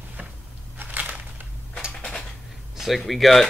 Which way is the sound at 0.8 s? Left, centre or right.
Right.